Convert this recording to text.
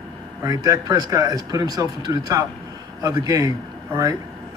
Right? Dak Prescott has put himself into the top of the game, all right?